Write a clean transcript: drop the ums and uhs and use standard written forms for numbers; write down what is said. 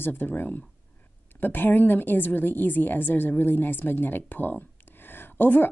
Of the room. But pairing them is really easy as there's a really nice magnetic pull. Overall,